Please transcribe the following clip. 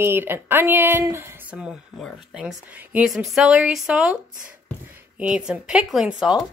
Need an onion, some more things. You need some celery salt. You need some pickling salt.